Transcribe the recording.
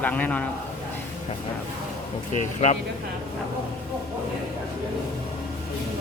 หลังแน่นอนครับ ครับ โอเคครับ ครับ